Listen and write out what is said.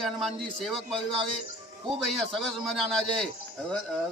હનુમાનજી સેવક પરિવારે ખૂબ અહીંયા સરસ મજાના જે.